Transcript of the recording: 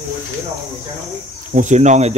Mua sữa non gì cho nó. Mua sữa non này.